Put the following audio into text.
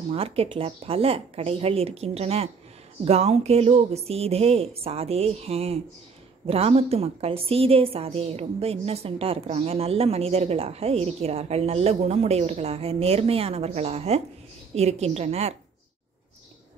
மார்க்கெட்டில் பல கடைகள் இருக்கின்றன. காவ் கே லோக் சீதே சாதே ஹேன். கிராமத்து மக்கள் சீதே சாதே ரொம்ப இன்னசென்ட்டாக இருக்கிறாங்க, நல்ல மனிதர்களாக இருக்கிறார்கள், நல்ல குணமுடையவர்களாக, நேர்மையானவர்களாக இருக்கின்றனர்.